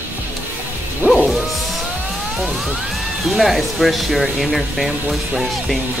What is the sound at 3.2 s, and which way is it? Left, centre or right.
Speech, centre.